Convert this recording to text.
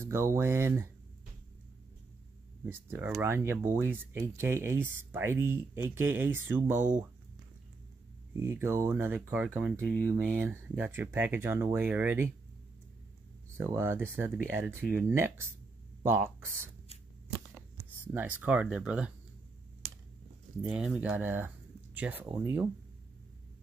Going? Mr. Aranya Boys, aka Spidey, aka Sumo. Here you go, another card coming to you, man. Got your package on the way already. So this has to be added to your next box. It's a nice card there, brother. Then we got Jeff O'Neill.